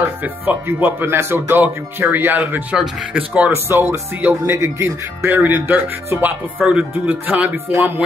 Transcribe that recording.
It fuck you up and that's your dog you carry out of the church. It scarred a soul to see your nigga getting buried in dirt. So I prefer to do the time before I'm